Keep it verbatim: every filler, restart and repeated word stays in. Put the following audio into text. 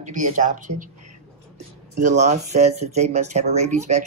To be adopted, the law says that they must have a rabies vaccine.